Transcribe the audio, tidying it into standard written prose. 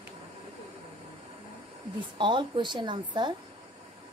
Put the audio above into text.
This all question answer.